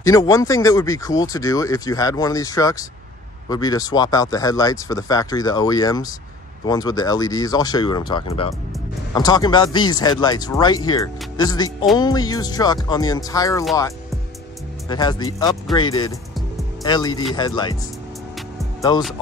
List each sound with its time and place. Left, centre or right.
0.0 s speech: centre
14.9 s speech: centre
18.8 s speech: centre